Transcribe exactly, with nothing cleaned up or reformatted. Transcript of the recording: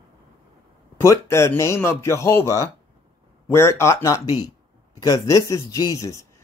Put the name of Jehovah where it ought not be, because this is Jesus.